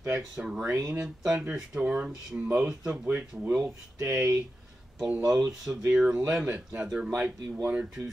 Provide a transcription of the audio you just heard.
Expect some rain and thunderstorms, most of which will stay below severe limits. Now, there might be one or two